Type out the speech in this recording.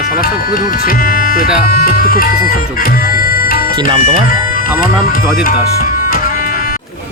সবার সামনে তুলে ধরছে, তো এটা সত্যি খুব প্রশংসার যোগ্য আর কি। কি নাম তোমার? আমার নাম জয়দেব দাস।